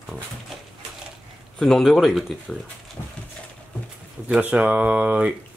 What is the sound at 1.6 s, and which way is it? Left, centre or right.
Speech, centre.